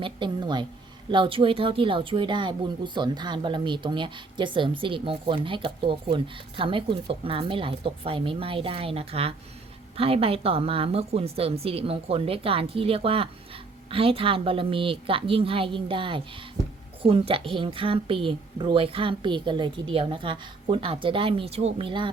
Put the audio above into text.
ม็ดเต็มหน่วย เราช่วยเท่าที่เราช่วยได้บุญกุศลทานบารมีตรงนี้จะเสริมสิริมงคลให้กับตัวคุณทำให้คุณตกน้ำไม่ไหลตกไฟไม่ไหม้ได้นะคะ ไพ่ใบต่อมาเมื่อคุณเสริมสิริมงคลด้วยการที่เรียกว่า ให้ทานบารมีกะยิ่งให้ยิ่งได้ คุณจะเฮงข้ามปี รวยข้ามปีกันเลยทีเดียวนะคะ คุณอาจจะได้มีโชคมีลาภ